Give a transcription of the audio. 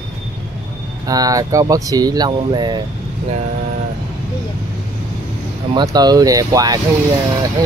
Có bác sĩ Long nè, Má Tư nè, quà khán.